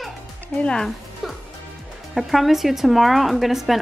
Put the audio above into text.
Ayla, I promise you tomorrow I'm going to spend